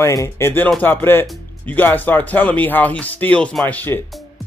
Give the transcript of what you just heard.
And then on top of that, you guys start telling me how he steals my shit.